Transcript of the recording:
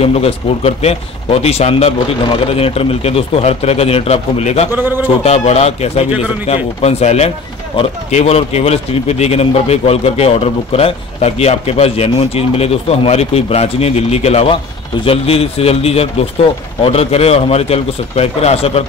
हम लोग एक्सपोर्ट करते हैं। बहुत ही शानदार, बहुत ही धमाकेदार जनरेटर मिलते हैं दोस्तों। हर तरह का जनरेटर आपको मिलेगा, छोटा बड़ा कैसा भी ले सकते हैं आप, ओपन साइलेंट। और केवल और केवल स्क्रीन पे दिए गए नंबर पे कॉल करके ऑर्डर बुक कराएं ताकि आपके पास जेन्युइन चीज़ मिले दोस्तों। हमारी कोई ब्रांच नहीं है दिल्ली के अलावा, तो जल्दी से जल्दी दोस्तों ऑर्डर करें और हमारे चैनल को सब्सक्राइब करें। आशा करता